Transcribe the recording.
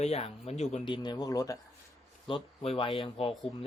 อย่างมันอยู่บนดินในพวกรถอะ รถไวๆยังพอคุม